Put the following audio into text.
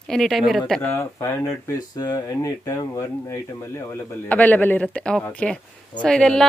Any time ಇರುತ್ತೆ. 500 piece any time one item ಅಲ್ಲಿ available. Available ಇರುತ್ತೆ. ಓಕೆ, ಸೊ ಇದೆಲ್ಲ.